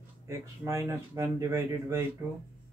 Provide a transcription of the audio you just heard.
X minus 1 divided by 2.